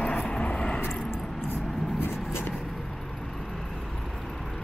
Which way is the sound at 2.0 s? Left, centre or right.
Left.